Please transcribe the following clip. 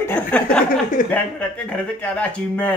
Bag में रख के घर से क्या रहा अचीवमेंट।